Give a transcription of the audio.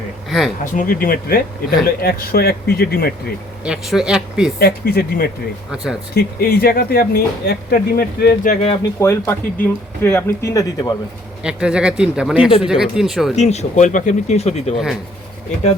হ্যাঁ। হাঁস মুরগির ডিমের ট্রে, এটা হলো 101 পিসের ডিমের ট্রে। 101 পিস। এক পিসের ডিমের ট্রে। আচ্ছা আচ্ছা। ঠিক এই জায়গাতে আপনি একটা ডিমের ট্রের জায়গায় আপনি কয়েল পাখির ডিম ট্রে আপনি তিনটা দিতে পারবেন। একটা জায়গায় তিনটা, মানে 100 জায়গায় তিনটা দিতে পারবেন। 300 হলো। 300 কয়েল পাখি আপনি 300 দিতে পারবেন। এটা।